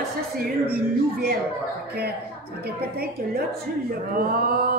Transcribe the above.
Ça, c'est une des nouvelles. Fait que peut-être que là, tu l'as pas.